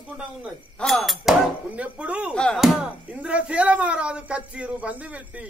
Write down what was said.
ఉన్నది. ఉన్నప్పుడు ఇంద్రశీల మహారాజు కచ్చీరు బంది పెట్టి.